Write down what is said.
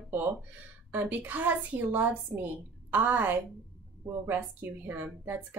Because he loves me, I will rescue him. That's